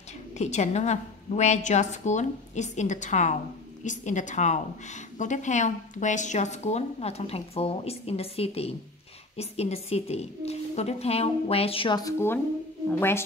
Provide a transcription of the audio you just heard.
Thị trấn đúng không? Where your school? Is in the town. Is in the town. Câu tiếp theo, where's your school? Ở trong thành phố. It's in the city. It's in the city. Câu tiếp theo, where's your school? Where's